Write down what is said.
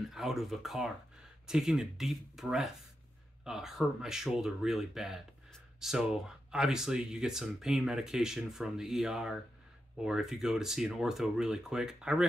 Out of a car, taking a deep breath hurt my shoulder really bad. So obviously you get some pain medication from the ER, or if you go to see an ortho really quick. I